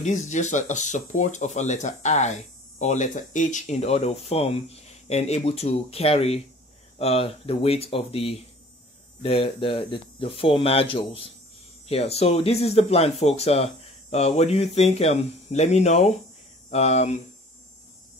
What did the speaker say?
This is just a support of a letter I or letter H in the other form, and able to carry the weight of the four modules here. So this is the plan, folks. What do you think? Let me know.